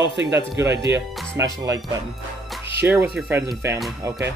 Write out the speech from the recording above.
Y'all think that's a good idea, smash the like button. Share with your friends and family, okay?